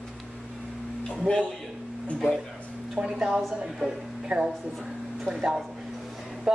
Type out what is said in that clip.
A billion. 20,000, and Harold says 20,000.